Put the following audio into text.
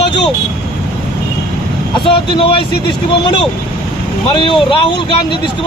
రోజు అసదుద్దీన్ ఓవైసీ దిష్టి బొమ్మను మరియు రాహుల్ గాంధీ దిష్టి.